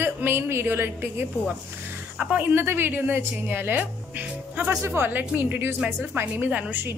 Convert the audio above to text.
Main വീഡിയോയിലേക്ക് പോവാം. അപ്പോൾ ഇന്നത്തെ വീഡിയോ എന്ന് വെച്ച് കഴിഞ്ഞാൽ, first of all let me introduce myself. My name is Anusree.